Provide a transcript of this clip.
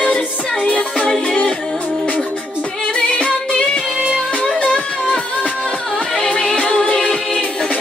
Desire for you. Baby, I need your love. Baby, I need.